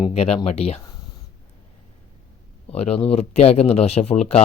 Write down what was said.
ഭയങ്കര മടിയാണ്. ഓരോന്ന് വൃത്തിയാക്കുന്നുണ്ട്, പക്ഷേ ഫുൾ.